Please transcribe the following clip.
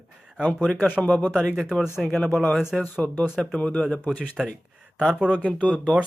এবং পরীক্ষার সম্ভাব্য তারিখ দেখতে পাচ্ছেন, এখানে বলা হয়েছে 14 সেপ্টেম্বর 2025 তারিখ। তারপরেও কিন্তু 10